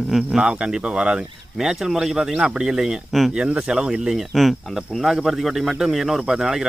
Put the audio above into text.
லாபம் கண்டிப்பாக வராதுங்க. மேய்ச்சல் முறைக்கு பார்த்தீங்கன்னா அப்படி இல்லைங்க, எந்த செலவும் இல்லைங்க. அந்த புண்ணாக்கு பருத்தி கொட்டை மட்டும் மீறினா ஒரு 10 நாளைக்கு.